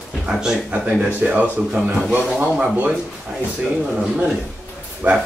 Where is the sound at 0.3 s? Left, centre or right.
Centre.